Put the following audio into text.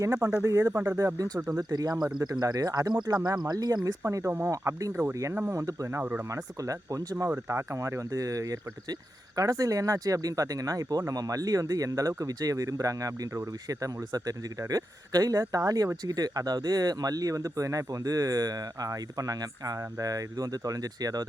என்ன பண்ணுறது ஏது பண்ணுறது அப்படின்னு சொல்லிட்டு வந்து தெரியாமல் இருந்துட்டு இருந்தாரு. அது மட்டும் இல்லாமல் மல்லியை மிஸ் பண்ணிட்டோமோ அப்படின்ற ஒரு எண்ணமும் வந்து இப்போ அவரோட மனசுக்குள்ளே கொஞ்சமாக ஒரு தாக்கம் மாதிரி வந்து ஏற்பட்டுச்சு. கடைசியில் என்னாச்சு அப்படின்னு பார்த்தீங்கன்னா, இப்போது நம்ம மல்லி வந்து எந்த அளவுக்கு விஜயை விரும்புகிறாங்க அப்படின்ற ஒரு விஷயத்த முழுசாக தெரிஞ்சுக்கிட்டாரு. கையில் தாலியை வச்சுக்கிட்டு, அதாவது மல்லியை வந்து இப்போ என்ன இப்போ வந்து இது பண்ணாங்க, அந்த இது வந்து தொலைஞ்சிருச்சு, அதாவது.